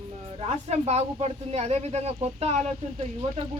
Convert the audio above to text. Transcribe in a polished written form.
రాష్ట్రం బాగుపడుతుంది. అదేవిధంగా కొత్త ఆలోచనతో యువత కూడా.